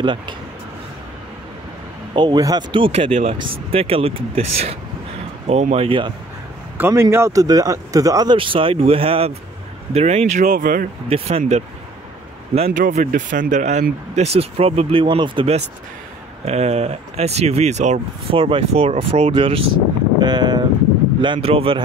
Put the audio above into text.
Cadillac. Oh, we have two Cadillacs. Take a look at this. Oh my god. Coming out to the other side, we have the Range Rover Defender, Land Rover Defender, and this is probably one of the best SUVs or 4x4 off-roaders Land Rover.